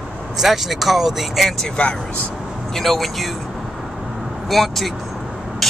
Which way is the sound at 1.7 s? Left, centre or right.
Left.